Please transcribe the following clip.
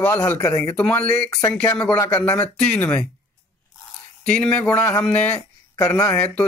सवाल हल करेंगे। तो मान लीजिए एक संख्या में गुणा करना है, 3 में गुणा हमने करना है, तो।